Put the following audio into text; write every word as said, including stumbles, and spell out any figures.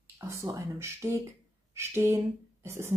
Auf so einem Steg stehen. Es ist